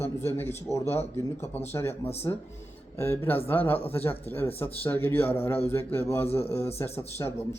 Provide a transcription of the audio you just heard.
Üzerine geçip orada günlük kapanışlar yapması biraz daha rahatlatacaktır. Evet, satışlar geliyor ara ara, özellikle bazı sert satışlar da olmuş.